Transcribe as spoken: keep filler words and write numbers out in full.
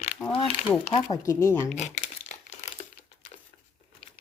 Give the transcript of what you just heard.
โอ้ยลูกพาข่อยกินนี่หยังบ่